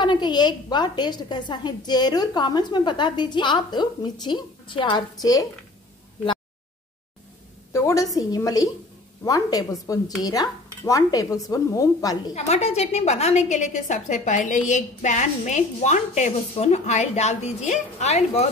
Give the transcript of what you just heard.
बना के एक बार टेस्ट कैसा है जरूर कमेंट्स में बता दीजिए। आप मिर्ची 4 6 थोड़ी सी इमली, 1 टेबलस्पून जीरा, 1 टेबलस्पून मूंगफली। टमाटर चटनी बनाने के लिए सबसे पहले एक पैन में 1 टेबलस्पून ऑयल डाल दीजिए। ऑयल बहुत।